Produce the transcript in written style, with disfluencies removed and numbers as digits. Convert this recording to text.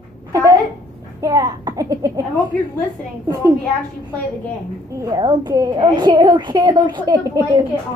Got it? Yeah. I hope you're listening for when we actually play the game. Yeah, okay. Put the blanket on.